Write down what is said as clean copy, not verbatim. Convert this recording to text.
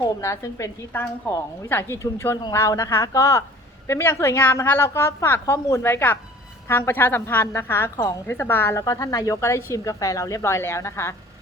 มนะซึ่งเป็นที่ตั้งของวิสาหกิจชุมชนของเรานะคะ ก็เป็นไปอย่างสวยงามนะคะ เราก็ฝากข้อมูลไว้กับทางประชาสัมพันธ์นะคะ ของเทศบาลแล้วก็ท่านนายกก็ได้ชิมกาแฟเราเรียบร้อยแล้วนะคะ